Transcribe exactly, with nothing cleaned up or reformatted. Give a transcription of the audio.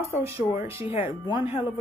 Also sure she had one hell of a